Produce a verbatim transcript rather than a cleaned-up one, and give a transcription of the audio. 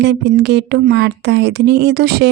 ಬಿಂದಿಗೆ ಇಟ್ಟು ಮಾಡ್ತಾ ಇದ್ದೀನಿ. ಇದು.